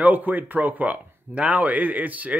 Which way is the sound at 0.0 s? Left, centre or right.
Right.